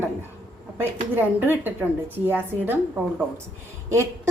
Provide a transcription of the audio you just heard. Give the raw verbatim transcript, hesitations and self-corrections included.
അപ്പോൾ ഇത് രണ്ടും ഇട്ടിട്ടുണ്ട്, ചിയാ സീഡും റോൾഡ് ഓട്സും. എട്ട്.